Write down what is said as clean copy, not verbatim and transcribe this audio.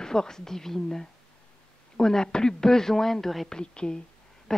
Force divine. On n'a plus besoin de répliquer.